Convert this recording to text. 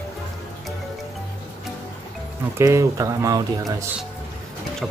Oke, udah nggak mau dia guys.